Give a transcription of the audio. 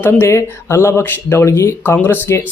ತಂದೆ ಅಲ್ಲಾಬಕ್ಷ್ ಡವಳಗಿ ಕಾಂಗ್ರೆಸ್ಗೆ.